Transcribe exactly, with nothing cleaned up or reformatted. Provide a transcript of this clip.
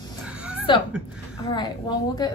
So, all right, well, we'll get